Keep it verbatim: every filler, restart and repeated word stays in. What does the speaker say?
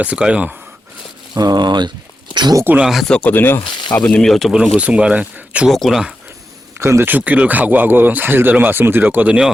했을까요? 어, 죽었구나 했었거든요. 아버님이 여쭤보는 그 순간에 죽었구나. 그런데 죽기를 각오하고 사실대로 말씀을 드렸거든요.